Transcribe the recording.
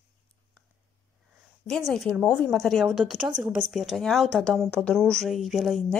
Więcej filmów i materiałów dotyczących ubezpieczeń auta, domu, podróży i wiele innych.